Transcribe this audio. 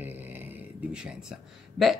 di Vicenza? Beh,